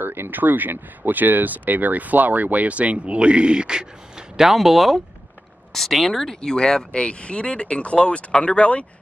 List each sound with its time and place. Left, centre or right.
0.0 s speech: right; by 3.8 s centre
4.4 s speech: centre; by 8.8 s left